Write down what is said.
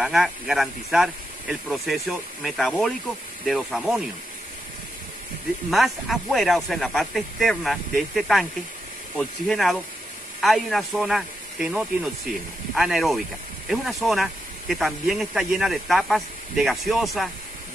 Van a garantizar el proceso metabólico de los amonios. Más afuera, o sea, en la parte externa de este tanque oxigenado, hay una zona que no tiene oxígeno, anaeróbica. Es una zona que también está llena de tapas de gaseosa,